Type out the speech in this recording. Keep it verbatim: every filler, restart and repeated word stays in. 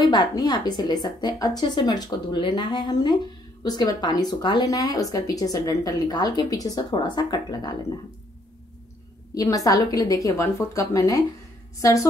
कोई बात नहीं, आप इसे ले सकते हैं। अच्छे से मिर्च को धुल लेना है हमने, उसके बाद पानी सुखा लेना है, उसके बाद पीछे से डंठल निकाल के पीछे से थोड़ा सा कट लगा लेना है। ये मसालों के लिए देखिए one fourth cup मैंने सरसों।